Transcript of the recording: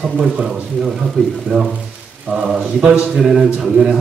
선보일 거라고 생각을 하고 있고요. 이번 시즌에는 작년에